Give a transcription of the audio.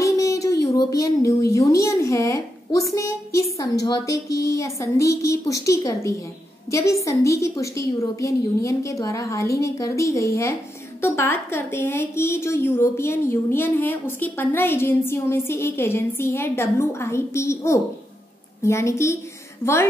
ही में जो European union है उसने इस समझौते की या संधि की पुष्टि कर दी है। जब इस संधि की पुष्टि यूरोपियन यूनियन के द्वारा हाल ही में कर दी गई है तो बात करते हैं कि जो यूरोपियन यूनियन है उसकी 15 एजेंसियों में से एक एजेंसी है WIPO, यानी कि वर्ल्ड।